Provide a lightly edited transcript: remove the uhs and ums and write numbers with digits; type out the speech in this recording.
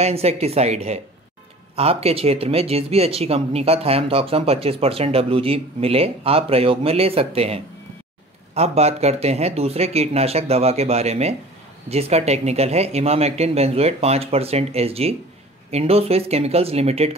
Insecticide है। आपके क्षेत्र में जिस भी अच्छी कंपनी का थायमथॉक्सम 25% WG मिले आप प्रयोग में ले सकते हैं। अब बात करते हैं दूसरे कीटनाशक दवा के बारे में, जिसका टेक्निकल है emamectin benzoate 5% SG, Indo Swiss chemicals limited.